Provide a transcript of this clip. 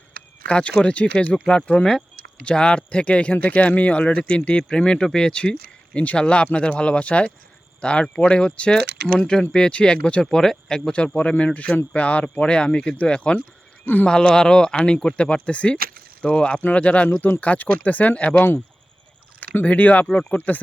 কাজ করেছি ফেসবুক প্ল্যাটফর্মে, যার থেকে এখান থেকে আমি অলরেডি 3টি পেমেন্টও পেয়েছি ইনশাল্লাহ আপনাদের ভালোবাসায়। তারপরে হচ্ছে মনিটাইজেশন পেয়েছি এক বছর পরে। এক বছর পরে মনিটাইজেশন পাওয়ার পরে আমি কিন্তু এখন ভালো আরও আর্নিং করতে পারতেছি। তো আপনারা যারা নতুন কাজ করতেছেন এবং ভিডিও আপলোড করতেছেন।